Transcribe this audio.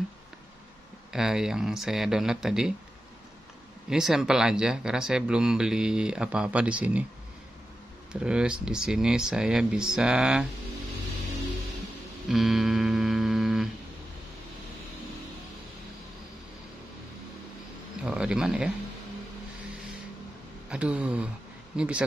Yang saya download tadi. Ini sampel aja karena saya belum beli apa-apa di sini. Terus di sini saya bisa oh, di mana ya? Aduh, ini bisa.